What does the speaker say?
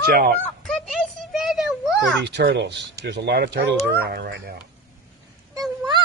Out for these turtles. There's a lot of turtles around right now.